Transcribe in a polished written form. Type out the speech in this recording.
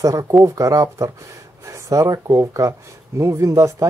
Сороковка, Раптор. Сороковка. Ну, винда.